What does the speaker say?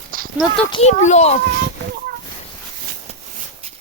No to kiblo!